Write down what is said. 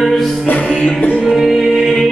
Mercy.